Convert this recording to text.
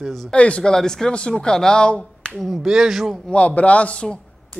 É isso, galera. Inscreva-se no canal. Um beijo, um abraço.